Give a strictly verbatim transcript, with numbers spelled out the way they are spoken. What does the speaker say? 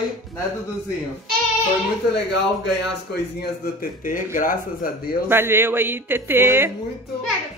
Né, Duduzinho? É. Foi muito legal ganhar as coisinhas do T T, graças a Deus. Valeu aí, T T. Foi muito... Pera.